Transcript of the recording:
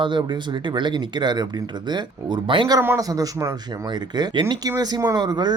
அப்படின்னு சொல்லிட்டு விலகி நிற்கிறாரு அப்படின்றது ஒரு பயங்கரமான சந்தோஷமான விஷயமா இருக்கு. என்னைக்குமே சீமான் அவர்கள்